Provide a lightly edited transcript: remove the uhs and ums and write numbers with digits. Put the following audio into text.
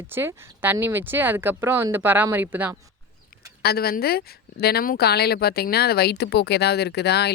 வச்சு தண்ணி வச்சு அதுக்கப்புறம் இந்த பராமரிப்பு தான். அது வந்து தினமும் காலையில் பார்த்திங்கன்னா அது வயிற்றுப்போக்கு ஏதாவது இருக்குதா?